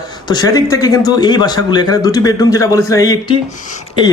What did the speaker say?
তো সেদিক থেকে কিন্তু এই বাসাগুলো, এখানে দুটি বেডরুম যেটা বলেছিলাম, এই একটি, এই।